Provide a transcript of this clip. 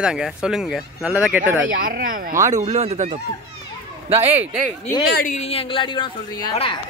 தாங்க சொல்லுங்க, நல்லதா கெட்டதா? மாடு உள்ள வந்து தான் தப்பு. ஏய் டேய், நீங்களே அடிக்கிறீங்க, எங்களை அடிக்கணும் சொல்றீங்க.